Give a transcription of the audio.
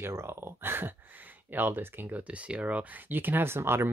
0. All this can go to 0. You can have some other